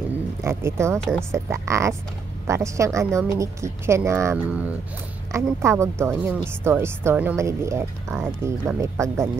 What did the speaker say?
At ito, sa taas, para siyang ano, mini kitchen na, anong tawag doon? Yung store-store na maliliit. Di ba may pag.